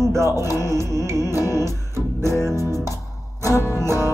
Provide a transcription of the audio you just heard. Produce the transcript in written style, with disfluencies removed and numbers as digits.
Động đèn thắp mờ.